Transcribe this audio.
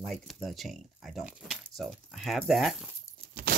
Like the chain. I don't. So I have that.